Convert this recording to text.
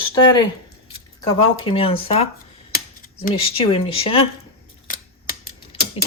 Cztery kawałki mięsa zmieściły mi się. I